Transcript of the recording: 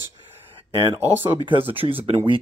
And also because the trees have been weak.